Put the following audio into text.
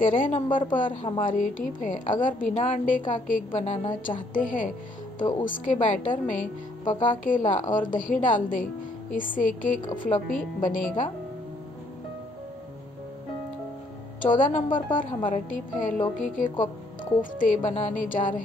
13 number पर हमारी tip है, अगर बिना अंडे का केक बनाना चाहते हैं तो उसके बैटर में पका केला और दही डाल दे, इससे केक फ्लफी बनेगा। 14 नंबर पर हमारा टिप है, लौकी के कोफ्ते बनाने जा रहे।